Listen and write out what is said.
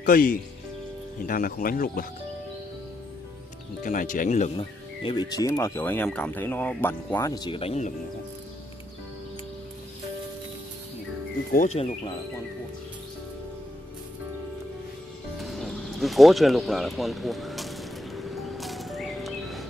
Cây thì ra là không đánh lục được. Cái này chỉ đánh lửng thôi. Cái vị trí mà kiểu anh em cảm thấy nó bẩn quá thì chỉ đánh lửng thôi. Cứ cố trên lục là không ăn thua. Cứ cố trên lục là không ăn thua.